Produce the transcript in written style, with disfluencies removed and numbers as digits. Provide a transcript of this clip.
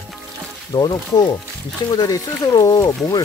넣어놓고 이 친구들이 스스로 몸을